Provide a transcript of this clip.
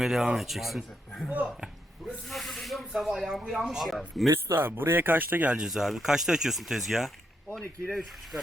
Devam edeceksin. Burası nasıl biliyor musun? Sabah yağmur yağmış ya. Mesut abi, buraya kaçta geleceğiz abi? Kaçta açıyorsun tezgahı? 12 ile 3.30.